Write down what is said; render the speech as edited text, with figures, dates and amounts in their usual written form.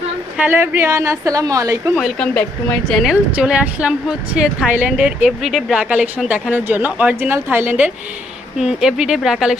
Hello everyone, আসসালামু আলাইকুম, welcome back to my channel. চলে আসলাম হচ্ছে থাইল্যান্ডের everyday bra collection দেখানোর জন্য। অরিজিনাল থাইল্যান্ডের everyday bra collection.